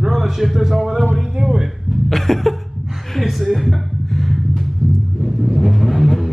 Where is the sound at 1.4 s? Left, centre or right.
Centre.